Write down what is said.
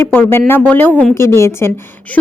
পড়বেন না বলেও হুমকি দিয়েছেন।